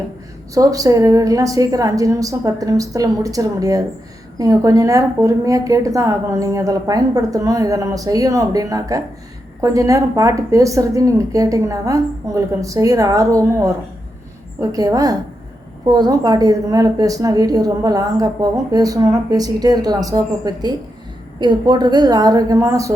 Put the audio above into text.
Soap செய்கிற வீடெல்லாம் சீக்கிரம் 5 நிமிஷம் 10 நிமிஷத்தில் முடிச்சிட முடியாது. நீங்கள் கொஞ்ச நேரம் பொறுமையாக கேட்டு தான் ஆகணும். நீங்கள் அதில் பயன்படுத்தணும், இதை நம்ம செய்யணும் அப்படின்னாக்கா கொஞ்ச நேரம் பாட்டி பேசுகிறதையும் நீங்கள் கேட்டிங்கன்னா தான் உங்களுக்கு அந்த செய்கிற ஆர்வமும் வரும். ஓகேவா? போதும் பாட்டி, இதுக்கு மேலே பேசுனா வீடியோ ரொம்ப லாங்காக போகும். பேசணுன்னா பேசிக்கிட்டே இருக்கலாம் சோப்பை பற்றி. இது போட்டிருக்கு, இது ஆரோக்கியமான சோப்பு.